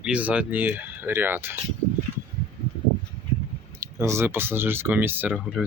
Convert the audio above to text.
І задній ряд. З пасажирського місця регулюється.